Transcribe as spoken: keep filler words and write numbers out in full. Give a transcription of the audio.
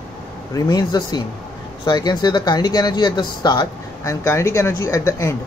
remains the same. So I can say the kinetic energy at the start and kinetic energy at the end.